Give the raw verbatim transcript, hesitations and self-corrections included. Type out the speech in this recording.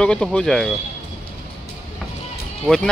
तो हो जाएगा वो इतना।